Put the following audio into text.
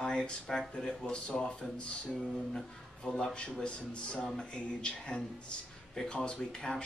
I expect that it will soften soon, voluptuous in some age hence, because we capture.